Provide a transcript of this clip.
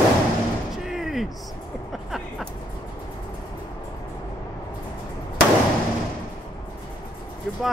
Jeez. Goodbye.